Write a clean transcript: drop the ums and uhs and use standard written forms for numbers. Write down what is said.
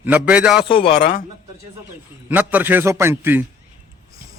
90412 69635۔ 69635۔